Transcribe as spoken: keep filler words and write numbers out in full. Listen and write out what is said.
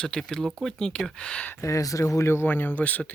Висоти підлокотників, е, з регулюванням висоти.